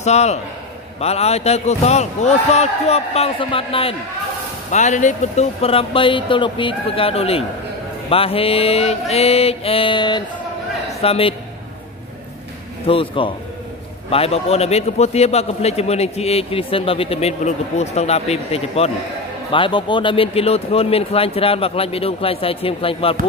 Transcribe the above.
សលបាល់ឲ្យទៅកុសលកុសលជាប់បាំងសម្បត្តិណែនបាទនេះពិន្ទុ8-2ធ្វើការដូលីងបាទហេង H and Summit 2 score។ បាទបងប្អូនដែលមានកម្ពស់ទាបបាទកុំភ្លេចជាមួយនឹង GA Christian បាទវីតាមីនពលុតកម្ពស់ស្តង់ដារពីប្រទេសជប៉ុន។ បាទបងប្អូនដែលមានគីឡូធ្ងន់មានខ្លាញ់ច្រើនបាទខ្លាញ់បេះដូងខ្លាញ់ខ្សែឈាមខ្លាញ់ក្បាលពោះ។